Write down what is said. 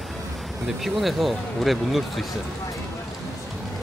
근데 피곤해서 오래 못 놀 수도 있어요.